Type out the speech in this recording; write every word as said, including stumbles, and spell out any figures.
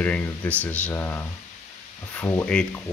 Considering that this is uh, a full eight.